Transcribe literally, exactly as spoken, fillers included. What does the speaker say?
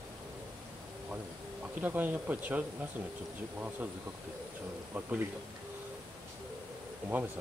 あ、でも明らかにやっぱり違いますね。ちょっとワンサイズでかくて違う。あ、いっぱいできた。お豆さん。